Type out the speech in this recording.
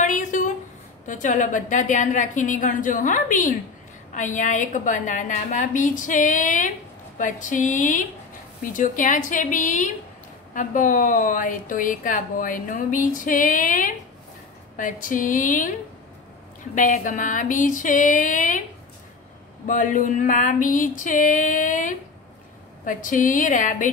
ગણીશું. તો ચલો, બધા ધ્યાન રાખીને ગણજો. હા, બી. અહીંયા એક બનાનામાં બી છે. પછી બીજો ક્યાં છે બી? આ બોય, તો એક આ બોયનો બી છે. પછી બેગમાં બી છે, બલૂનમાં બી છે, પછી રેબિટ.